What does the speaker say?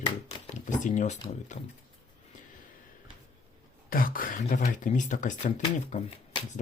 На постійній основі там. Так, давайте, місто Костянтинівка.